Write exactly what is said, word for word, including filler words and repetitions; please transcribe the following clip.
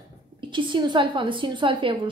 iki sinus alfanı sinus alfaya vurursam.